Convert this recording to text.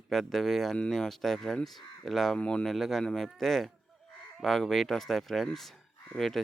పెద్దవి అన్నీ వస్తాయి ఫ్రెండ్స్. ఇలా 3 నెలలు కానీ మేపితే బాగా వెయిట్ వస్తాయి ఫ్రెండ్స్. వెయిట్.